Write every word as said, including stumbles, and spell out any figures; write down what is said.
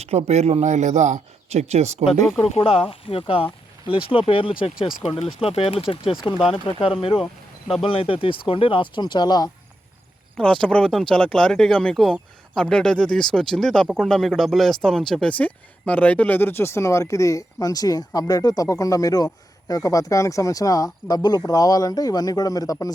లిస్ట్లో పేర్లు ఉన్నాయా లేదా చెక్ చేసుకోండి. ప్రతి ఒక్కరు కూడా ఈ యొక్క లిస్ట్లో పేర్లు చెక్ చేసుకోండి. లిస్ట్లో పేర్లు చెక్ చేసుకుని దాని ప్రకారం మీరు డబ్బులను అయితే తీసుకోండి. రాష్ట్రం చాలా రాష్ట్ర ప్రభుత్వం చాలా క్లారిటీగా మీకు అప్డేట్ అయితే తీసుకొచ్చింది. తప్పకుండా మీకు డబ్బులు వేస్తామని చెప్పేసి మరి రైతులు ఎదురు చూస్తున్న వారికి ఇది మంచి అప్డేట్. తప్పకుండా మీరు ఈ యొక్క పథకానికి సంబంధించిన డబ్బులు ఇప్పుడు రావాలంటే ఇవన్నీ కూడా మీరు తప్పనిసరిగా.